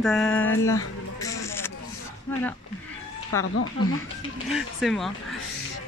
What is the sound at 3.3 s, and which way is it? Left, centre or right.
Speech, left.